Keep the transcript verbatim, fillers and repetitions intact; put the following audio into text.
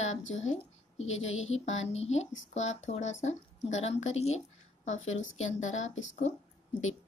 आप जो है ये जो यही पानी है इसको आप थोड़ा सा गर्म करिए और फिर उसके अंदर आप इसको डिप।